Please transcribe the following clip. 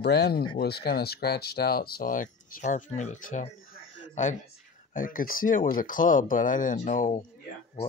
Brand was kind of scratched out, so it's hard for me to tell. I could see it was a club, but I didn't know what.